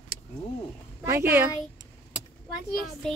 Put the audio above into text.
Ooh. Bye. What do you see?